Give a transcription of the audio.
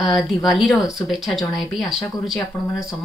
ଦିୱାଲିର ଶୁଭେଚ୍ଛା ଜଣାଇବି। ଆଶା କରୁଛି ଆପଣମାନେ।